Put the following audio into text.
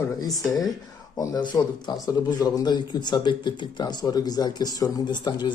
Sonra ise onları soğuduktan sonra buzdolabında 2-3 saat beklettikten sonra güzel kesiyorum. Hindistan cevizi.